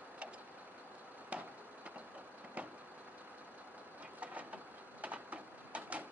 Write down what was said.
(no speech)